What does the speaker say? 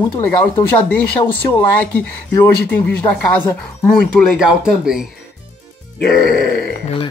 Muito legal, então já deixa o seu like e hoje tem vídeo da casa muito legal também. Yeah. Galera.